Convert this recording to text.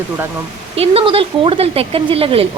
തുടങ്ങും. ഇന്നു മുതൽ കൂടുതൽ തെക്കൻ ജില്ലകളിൽ.